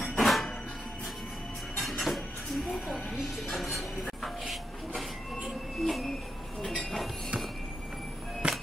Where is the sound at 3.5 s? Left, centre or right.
Centre.